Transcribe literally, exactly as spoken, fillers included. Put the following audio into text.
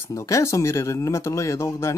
Okay, so మీరు రెండు మెథడ్లో ఏదో ఒక దాన్ని.